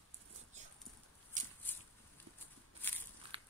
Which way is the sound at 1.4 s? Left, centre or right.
Right.